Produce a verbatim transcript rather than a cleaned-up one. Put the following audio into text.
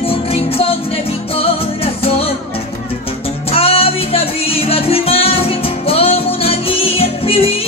Un rincón de mi corazón habita viva tu imagen como una guía en mi vida.